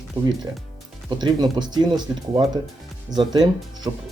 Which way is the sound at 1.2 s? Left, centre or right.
Centre.